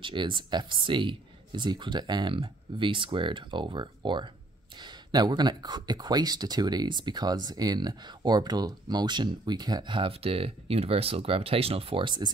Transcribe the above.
Which is Fc is equal to mv squared over r. Now we're going to equate the two of these because in orbital motion we have the universal gravitational force is